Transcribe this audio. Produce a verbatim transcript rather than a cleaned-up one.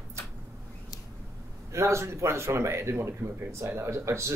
And that was really the point I was trying to make. I didn't want to come up here and say that. I just, I just